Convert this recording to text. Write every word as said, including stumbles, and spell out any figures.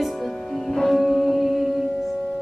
But these.